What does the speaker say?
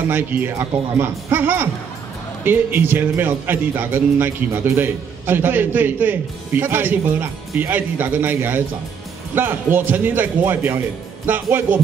Nike 的阿公阿嬷，哈哈，因为以前没有爱迪达跟 Nike 嘛，对不对？所以他们比爱迪达跟 Nike 还早。那我曾经在国外表演，那外国。